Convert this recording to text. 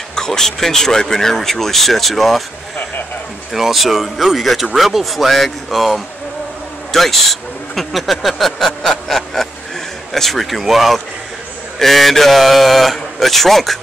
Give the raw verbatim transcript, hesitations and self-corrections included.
Pinstripe in here, which really sets it off. And also, oh, you got the Rebel flag um, dice. That's freaking wild. And uh, a trunk.